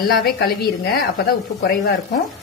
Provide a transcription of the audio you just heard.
நல்லாவே கழுவிடுங்க, அப்பதான் உப்பு குறைவா இருக்கும்.